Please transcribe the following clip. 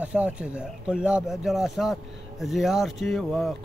أساتذة طلاب دراسات زيارتي.